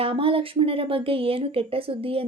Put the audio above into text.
ರಾಮ ಲಕ್ಷ್ಮಣರ ಬಗ್ಗೆ ಏನು ಕೆಟ್ಟ ಸುದ್ದಿಯನ್ನು.